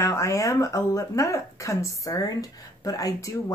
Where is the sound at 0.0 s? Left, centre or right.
Left.